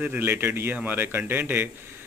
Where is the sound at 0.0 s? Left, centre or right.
Right.